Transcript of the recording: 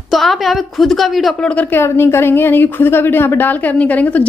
तो आप यहाँ पे खुद का वीडियो अपलोड करके अर्निंग करेंगे, यानी कि खुद का वीडियो यहाँ पे डाल के अर्निंग करेंगे तो।